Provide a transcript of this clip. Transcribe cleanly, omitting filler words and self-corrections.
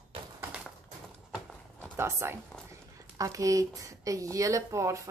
Daar sy. Ek het 'n hele paar van